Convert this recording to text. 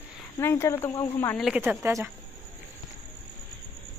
नहीं चलो तुमको हम घुमाने लेके चलते हैं, आजा।